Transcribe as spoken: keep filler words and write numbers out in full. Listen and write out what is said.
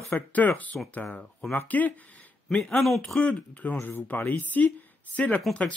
Facteurs sont à remarquer, mais un d'entre eux, dont je vais vous parler ici, c'est la contraction.